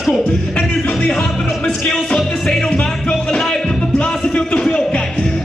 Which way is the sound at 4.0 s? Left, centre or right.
Centre.